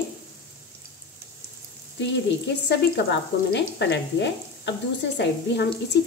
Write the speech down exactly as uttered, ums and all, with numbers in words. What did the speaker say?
तो ये देखिए सभी कबाब को मैंने पलट दिया है। अब दूसरे साइड भी हम इसी।